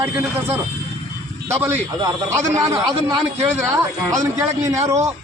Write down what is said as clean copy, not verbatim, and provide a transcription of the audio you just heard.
ಮಾಡ್ಕೊಂಡಿರ್ತಾರೆ ಸರ್ ಡಬಲಿ. ಅದನ್ನ ನಾನು ಕೇಳಿದ್ರೆ, ಅದನ್ನ ಕೇಳಕ್ ನೀನ್ ಯಾರು?